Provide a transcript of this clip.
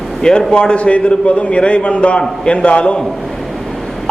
ஏற்பாடு செய்திருப்பதும் இறைவன்தான் என்றாலும்,